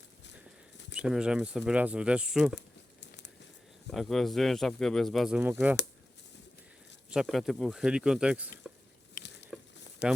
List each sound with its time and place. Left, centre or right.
0.9 s speech: centre
2.6 s crumpling: left
3.9 s speech: centre
7.1 s speech: centre
9.2 s a sound: left
9.5 s a sound: centre